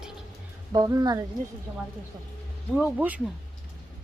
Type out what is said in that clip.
Babamın aracını süreceğim arkadaşlar. Bu yol boş mu?